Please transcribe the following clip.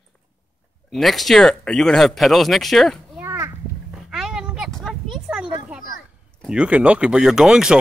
Next year, are you going to have pedals next year? Yeah. I'm going to get my feet on the pedal. You can look, but you're going so